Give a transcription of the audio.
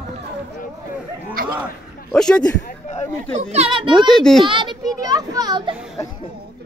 Oxente. Eu não entendi. Não entendi. E pediu a falta.